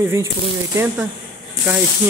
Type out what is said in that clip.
1,20 por 1,80, carretinha.